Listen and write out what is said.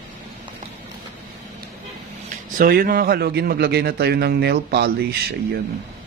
So yun mga kalugin, maglagay na tayo ng nail polish. Ayun.